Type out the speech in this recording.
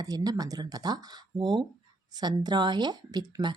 அது என்ன மந்திரம்னு பார்த்தா, ஓம் சந்திராய வித்மக.